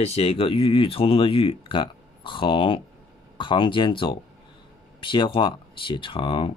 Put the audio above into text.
写一个郁郁葱葱的郁，看横扛肩走，撇画写长。